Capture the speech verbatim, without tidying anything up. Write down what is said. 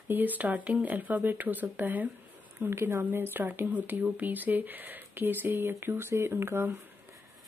ये starting alphabet हो सकता है, उनके नाम में स्टार्टिंग होती हो पी से, के से या क्यू से उनका।